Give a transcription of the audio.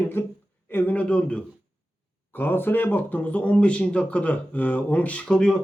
Yenilip evine döndü. Galatasaray'a baktığımızda 15. dakikada 10 kişi kalıyor.